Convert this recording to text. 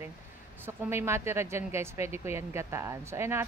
So kung may matira dyan guys, pwede ko yan gataan. So ayan ang